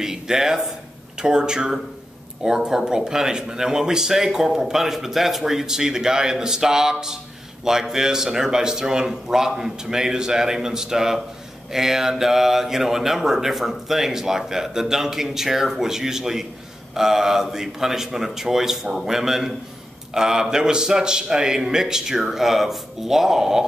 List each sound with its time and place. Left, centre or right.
0.0 s speech: centre